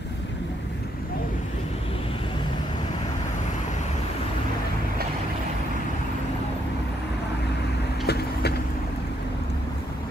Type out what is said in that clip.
(no speech)